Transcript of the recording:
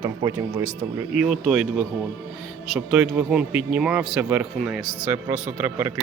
Там потім виставлю. І отой двигун. Щоб той двигун піднімався вверх-вниз, це просто треба переключити.